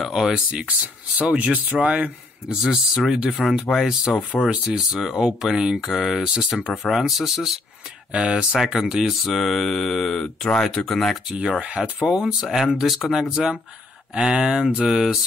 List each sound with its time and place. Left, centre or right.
0.0 s a sound: centre
0.5 s speech: right
2.6 s mantra: centre
4.5 s speech: right
4.9 s speech: centre
6.9 s mantra: centre
8.1 s speech: centre
9.2 s mantra: centre
10.2 s speech: centre
11.8 s speech: centre
12.7 s mantra: centre
14.1 s speech: centre